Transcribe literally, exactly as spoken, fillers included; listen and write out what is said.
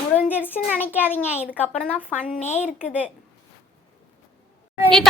முடிஞ்சிருச்சுன்னு நினைக்காதீங்க, இதுக்கப்புறம் தான் ஃபன்னே இருக்குது. ஏ.